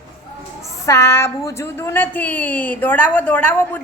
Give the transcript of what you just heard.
સાબુ જુદું નથી. દોડાવો, દોડાવો.